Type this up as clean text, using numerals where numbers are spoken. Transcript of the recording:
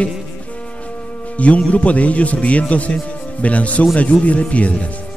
Y un grupo de ellos, riéndose, me lanzó una lluvia de piedras.